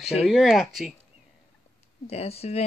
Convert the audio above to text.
Show your ouchie. That's